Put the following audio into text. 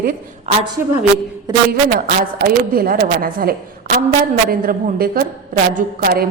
800 भाविक रेल्वेनं आज अयोध्येला रवाना झाले. आमदार नरेंद्र भोंडेकर, राजू कारे.